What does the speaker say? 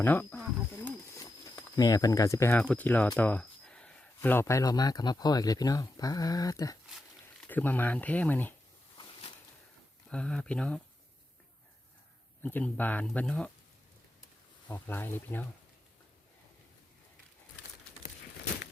เนาะ แม่เพิ่นก็สิไปหาขุดจิหล่อต่อ รอไปรอมาก็มาพ้ออีกเลยพี่น้อง ป๊าด คือมามานแท้มื้อนี้ ป๊าด พี่น้อง มันจนบานเบิดเนาะ ออกหลายเลยพี่น้อง